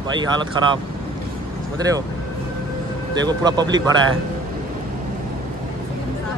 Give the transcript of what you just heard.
भाई हालत ख़राब, समझ रहे हो। देखो पूरा पब्लिक भरा है।